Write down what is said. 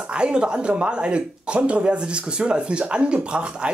Ein oder andere Mal eine kontroverse Diskussion als nicht angebracht.